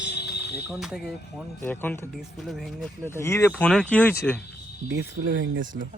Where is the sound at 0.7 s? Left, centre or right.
Centre.